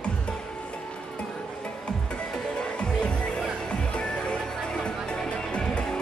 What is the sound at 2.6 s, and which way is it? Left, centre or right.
Music, left.